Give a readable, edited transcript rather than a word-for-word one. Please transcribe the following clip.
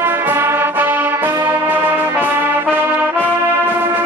(no speech)